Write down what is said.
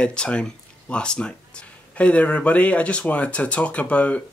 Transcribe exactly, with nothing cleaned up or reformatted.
Bedtime last night. Hey there everybody, I just wanted to talk about